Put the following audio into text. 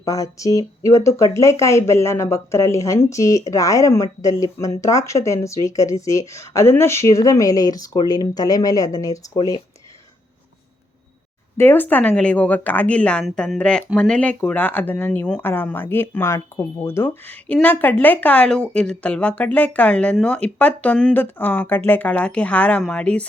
ಹಚ್ಚಿ ಇವತ್ತು ಕಡಲೆಕಾಯಿ ಬೆಲ್ಲನ ಭಕ್ತರಲ್ಲಿ ಹಂಚಿ ರಾಯರ ಮಠದಲ್ಲಿ ಮಂತ್ರಾಕ್ಷತೆಯನ್ನು ಸ್ವೀಕರಿಸಿ ಅದನ್ನು ಶಿರದ ಮೇಲೆ ಇರಿಸ್ಕೊಳ್ಳಿ, ನಿಮ್ಮ ತಲೆ ಮೇಲೆ ಅದನ್ನು ಇರಿಸ್ಕೊಳ್ಳಿ. ದೇವಸ್ಥಾನಗಳಿಗೆ ಹೋಗೋಕ್ಕಾಗಿಲ್ಲ ಅಂತಂದರೆ ಮನೇಲೇ ಕೂಡ ಅದನ್ನು ನೀವು ಆರಾಮಾಗಿ ಮಾಡ್ಕೋಬೋದು. ಇನ್ನು ಕಡಲೆಕಾಳು ಇರುತ್ತಲ್ವ, ಕಡಲೆಕಾಳನ್ನು 21 ಕಡಲೆಕಾಳು ಹಾಕಿ ಹಾರ ಮಾಡಿ.